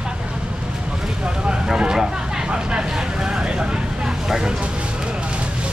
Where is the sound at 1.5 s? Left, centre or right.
Right.